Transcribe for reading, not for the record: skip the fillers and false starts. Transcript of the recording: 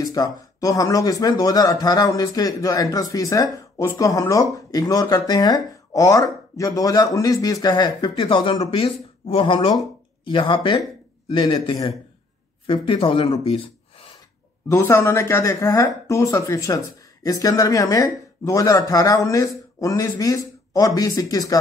का। तो हम लोग इसमें 2018-19 के जो एंट्रेंस फीस है उसको हम लोग इग्नोर करते हैं और जो 2019-20 का है 50,000 रुपीज वो हम लोग यहाँ पे ले लेते हैं 50,000 रुपीज। दूसरा उन्होंने क्या देखा है, टू सब्सक्रिप्शंस। इसके अंदर भी हमें 2018-19, 19-20 और 20-21 का।